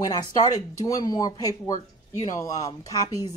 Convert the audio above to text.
When I started doing more paperwork, you know, copies.